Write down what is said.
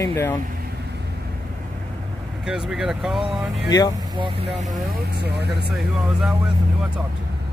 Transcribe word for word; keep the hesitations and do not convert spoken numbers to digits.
Name down. Because we got a call on you Yep. walking down the road, so I gotta say who I was out with and who I talked to.